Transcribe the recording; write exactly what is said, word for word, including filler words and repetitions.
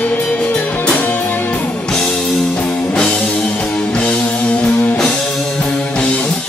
(no speech)